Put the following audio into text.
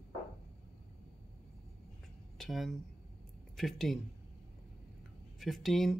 10, 15. 15.